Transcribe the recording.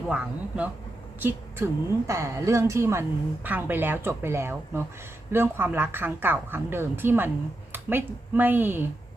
หวังเนาะคิดถึงแต่เรื่องที่มันพังไปแล้วจบไปแล้วเนาะเรื่องความรักครั้งเก่าครั้งเดิมที่มันไม่